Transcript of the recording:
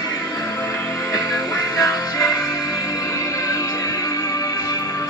And the wind of change.